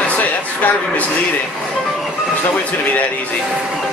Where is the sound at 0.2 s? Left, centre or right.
Left.